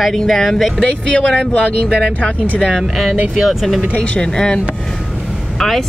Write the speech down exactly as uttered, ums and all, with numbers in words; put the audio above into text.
Them. They, they feel when I'm vlogging that I'm talking to them, and they feel it's an invitation. And I